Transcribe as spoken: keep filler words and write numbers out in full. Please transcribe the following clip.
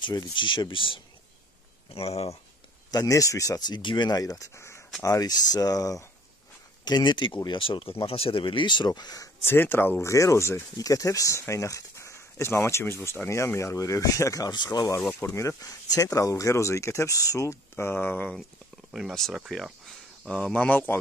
ძველი ჯიშების და ნესვისაც იგივენაირად არის გენეტიკური, ასე ვთქვათ, მახასიათებელი ის, რომ ცენტრალურ ღეროზე იკეთებს, აი ნახეთ, ეს მამაჩემის ბოსტანია, მე არ ვერევი, აქ არ ვსხლავ, არ ვაფორმირებ. ცენტრალურ ღეროზე იკეთებს სულ აა იმას, რა ქვია, მამალ.